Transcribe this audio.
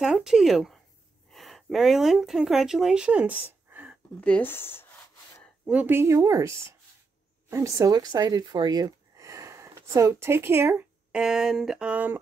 Out to you. Marylynn, congratulations. This will be yours. I'm so excited for you. So take care, and